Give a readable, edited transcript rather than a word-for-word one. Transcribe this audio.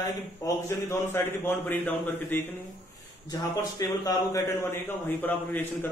है कि ऑक्सीजन की दोनों साइड की bond break down करके देखनी है, जहां पर स्टेबल कार्बोकैटायन बनेगा वहीं पर आप रिएक्शन।